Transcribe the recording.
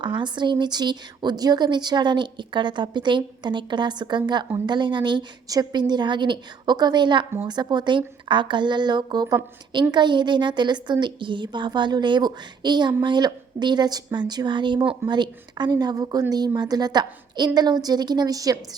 ఆశ్రయమిచ్చి ఉద్యోగం ఇచ్చాడని, ఇక్కడ తప్పితే తనెక్కడా సుఖంగా ఉండలేనని చెప్పింది రాగిని. ఒకవేళ మోసపోతే ఆ కళ్ళల్లో కోపం, ఇంకా ఏదైనా తెలుస్తుంది. ఏ భావాలు లేవు ఈ అమ్మాయిలో. ధీరజ్ మంచివారేమో మరి అని నవ్వుకుంది మధులత. ఇందులో జరిగిన విషయం.